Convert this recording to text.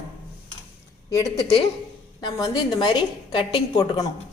எடுத்துட்டு நம்ம வந்து இந்த மாதிரி கட்டிங் போட்டுக்கணும்.